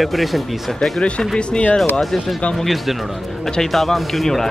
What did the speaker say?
Decoration piece है। Decoration piece नहीं यार, आवाज़ जिस दिन कम होगी उस दिन उड़ाना। अच्छा ये तावा हम क्यों नहीं उड़ा?